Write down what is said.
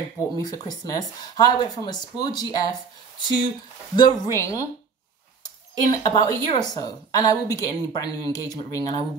Bought me for Christmas. How I went from a spoiled GF to the ring in about a year or so. And I will be getting a brand new engagement ring, and I will